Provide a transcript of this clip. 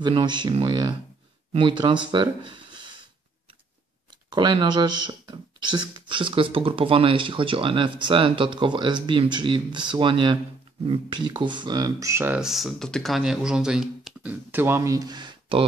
Wynosi mój transfer. Kolejna rzecz, wszystko jest pogrupowane, jeśli chodzi o NFC, dodatkowo SBIM, czyli wysyłanie plików przez dotykanie urządzeń tyłami. To